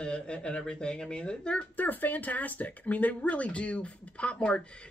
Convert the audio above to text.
And everything. I mean, they're fantastic. I mean, they really do. Pop Mart.